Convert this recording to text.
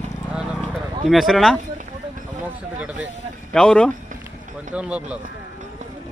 ನಮಸ್ಕಾರ. ನಿಮ್ಮ ಹೆಸರಣ್ಣ? ಅಮೋಘಸಿದ್ಧ ಗಡದೆ. ಯಾವೂರು? ಒಂತವನ್ ಬಬ್ಲ.